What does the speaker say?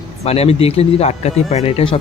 মানে আমি দেখলে নিজেকে আটকাতেই পারি না, এটা সব।